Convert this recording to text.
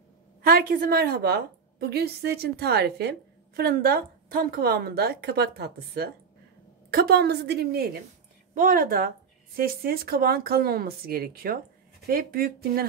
Herkese merhaba. Bugün size için tarifim fırında tam kıvamında kabak tatlısı. Kabağımızı dilimleyelim. Bu arada seçtiğiniz kabağın kalın olması gerekiyor ve büyüklüğünden.